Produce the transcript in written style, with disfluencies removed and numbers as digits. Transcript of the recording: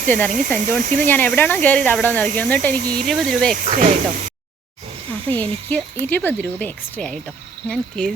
ഇറങ്ങി സെൻറ്റ് ജോൺസിൽ നിന്ന് ഞാൻ എവിടെയാണോ കയറിയത് അവിടെ നിന്ന് ഇറങ്ങി. എന്നിട്ട് എനിക്ക് 20 രൂപ എക്സ്ട്രാ ആയിട്ടോ. അപ്പോൾ എനിക്ക് 20 രൂപ എക്സ്ട്രാ ആയിട്ടോ. ഞാൻ.